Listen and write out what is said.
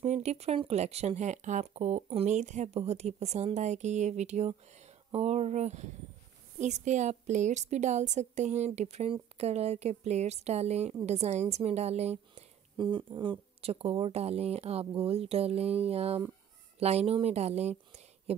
में different collection है। आपको उम्मीद है बहुत ही पसंद आएगी ये वीडियो। और इस पे आप प्लेट्स भी डाल सकते हैं, डिफरेंट कलर के प्लेट्स डालें, डिज़ाइंस में डालें, चकोर डालें, आप गोल डालें या लाइनों में डालें। ये।